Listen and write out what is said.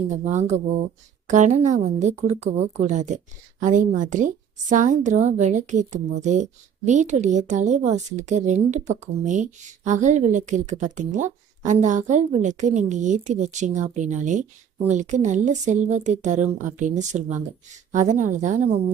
நீங்கள் வாங்கவோ கடனாக வந்து கொடுக்கவோ கூடாது. அதே மாதிரி சாயந்தரம் விளக்கேற்றும் போது வீட்டுடைய தலைவாசலுக்கு ரெண்டு பக்கமுமே அகல் விளக்கு இருக்குது பார்த்தீங்களா? அந்த அகல் விளக்கு நீங்கள் ஏற்றி வச்சிங்க அப்படின்னாலே உங்களுக்கு நல்ல செல்வத்தை தரும் அப்படின்னு சொல்லுவாங்க. அதனால தான் நம்ம.